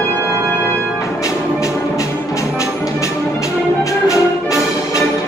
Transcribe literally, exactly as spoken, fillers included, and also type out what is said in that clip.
(no speech)